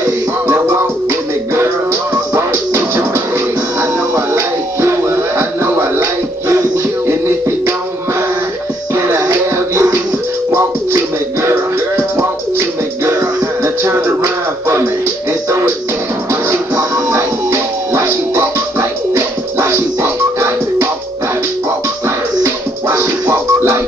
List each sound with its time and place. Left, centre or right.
0.5 s music: right
4.1 s music: right
7.1 s music: right
8.9 s music: right
12.2 s music: right
16.3 s music: right
22.0 s music: right